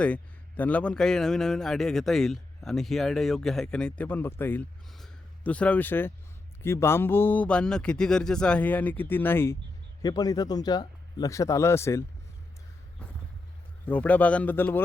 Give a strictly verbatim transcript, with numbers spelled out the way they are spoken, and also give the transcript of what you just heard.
त्यांना पण काही नवीन नवीन आयडिया घेता येईल आणि ही आयडिया योग्य आहे की नाही ते पण बघता येईल. दुसरा विषय की बांबू बांधणं किती गरजेचं आहे आणि किती नाही, हे पण इथं तुमच्या लक्षात आलं असेल. रोपड्या बागांबद्दल बोलत.